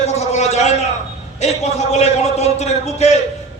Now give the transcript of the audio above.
কথা বলা যায় না। এই কথা বলে গণতন্ত্রের বুকে।